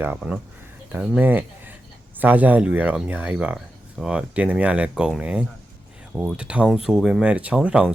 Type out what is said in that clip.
ပါတော့ဒါပေမဲ့စားကြတဲ့လူတွေကတော့အများကြီးပါပဲ။ဆိုတော့တင်သမျှလည်းကုန်တယ်ဟို1000ဆိုပေမဲ့တစ်ချောင်း1000။